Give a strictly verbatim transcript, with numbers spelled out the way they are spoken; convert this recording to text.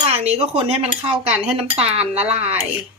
ระหว่างนี้ก็คนให้มันเข้ากันให้น้ำตาลละลาย